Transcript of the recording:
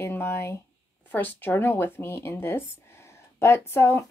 In my first journal with me in this. But so